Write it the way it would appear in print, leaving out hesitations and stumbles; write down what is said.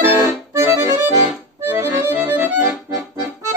(no speech)